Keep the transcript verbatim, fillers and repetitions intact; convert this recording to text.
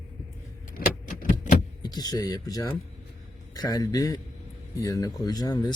İki şey yapacağım. Kalbi yerine koyacağım ve